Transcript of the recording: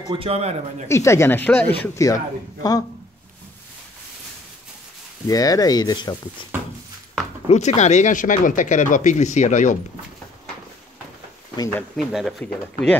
Kocsival merre menjek? Itt egyenes le, és ki. Aha. Gyere, édes apuci. Lucikán régen sem meg van tekeredve a pigli szíjad a jobb. Mindenre figyelek, ugye?